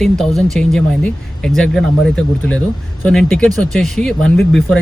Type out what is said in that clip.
15,000 change ఏమైంది, ఎగ్జాక్ట్గా number అయితే గుర్తులేదు. సో నేను టికెట్స్ వచ్చేసి 1 వీక్ బిఫోర్.